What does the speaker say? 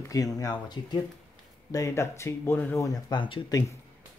Cực kỳ ngọt ngào và chi tiết. Đây đặc trị bolero nhạc vàng trữ tình.